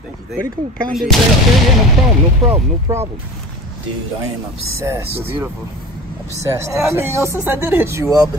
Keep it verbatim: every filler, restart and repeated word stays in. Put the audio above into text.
Thank you, thank Way to go pound it right there. Yeah, no problem, no problem, no problem. Dude, I am obsessed. It's beautiful. Obsessed. Yeah, I mean, you know, since I did hit you up.